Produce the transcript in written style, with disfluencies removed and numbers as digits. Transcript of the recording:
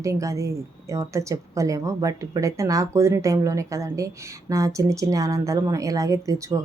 ఇంకా అది ఎవరితో చెప్పుకోలేము. బట్ ఇప్పుడైతే నాకు కుదిరిన టైంలోనే కదండి నా చిన్న చిన్న ఆనందాలు మనం ఇలాగే తీర్చుకో.